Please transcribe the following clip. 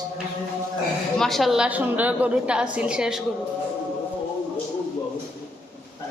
মাশাল্লাহ, সুন্দর গরুটা আছিল, শেষ গরু।